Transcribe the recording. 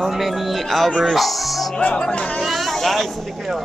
How many hours?